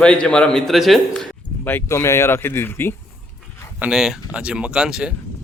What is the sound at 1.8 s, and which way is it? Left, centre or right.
Speech, left.